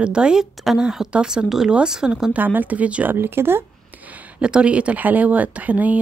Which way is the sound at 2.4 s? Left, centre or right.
Right.